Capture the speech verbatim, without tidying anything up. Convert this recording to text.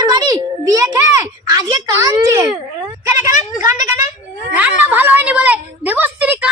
বাড়ি বিয়ে খেয়ে আজকে কাঁদছে। কেন কেন কাঁদছে কেন? রান্না ভালো হয়নি বলে দেবশ্রী।